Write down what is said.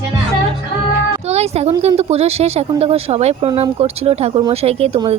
তো গাইস এখন কিন্তু পুজো শেষ। এখন দেখো সবাই প্রণাম করছিল ঠাকুরমশাইকে। তোমাদের।